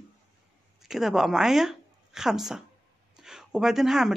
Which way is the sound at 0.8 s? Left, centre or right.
Centre.